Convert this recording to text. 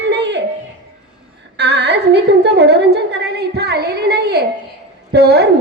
नाहीये. आज मी तुमचं मनोरंजन करायला इथं आलेली नाहीये, तर.